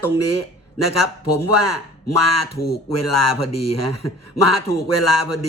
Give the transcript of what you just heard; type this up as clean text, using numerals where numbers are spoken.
ตรงนี้นะครับ ผมว่ามาถูกเวลาพอดีฮะ มาถูกเวลาพอดี